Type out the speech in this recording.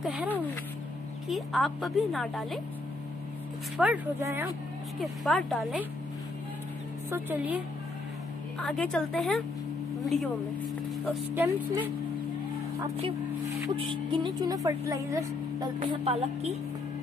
कह रहा हूँ कि आप अभी ना डालें, एक्सपर्ट हो जाएं आप, उसके बाद डालें। सो चलिए आगे चलते हैं वीडियो में। तो स्टेम्स में आपके कुछ गिने चुने फर्टिलाइजर्स डलते हैं पालक की।